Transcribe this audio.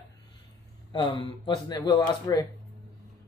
What's his name? Will Ospreay.